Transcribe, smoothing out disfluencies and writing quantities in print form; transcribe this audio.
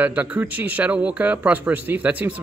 Dokuchi Shadow Walker, Prosperous Thief. That seems to